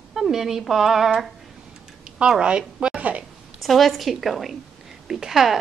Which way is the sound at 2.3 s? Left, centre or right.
Centre.